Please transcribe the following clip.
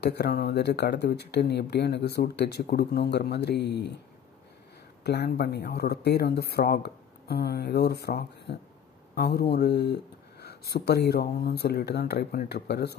இருக்கிறவனை வந்துட்டு கடத்தி வச்சுட்டு நீ எப்படியோ எனக்கு சூட் தைச்சி கொடுக்கணுங்கிற மாதிரி பிளான் பண்ணி, அவரோட பேர் வந்து ஃப்ராக், ஏதோ ஒரு ஃப்ராக், அவரும் ஒரு சூப்பர் ஹீரோ ஆகணும்னு சொல்லிட்டு தான் ட்ரை பண்ணிகிட்ருப்பார். ஸோ.